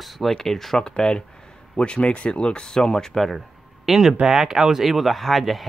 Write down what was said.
Like a truck bed, which makes it look so much better. In the back, I was able to hide the